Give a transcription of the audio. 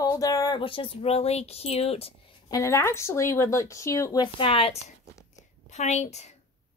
Holder, which is really cute. And it actually would look cute with that pint.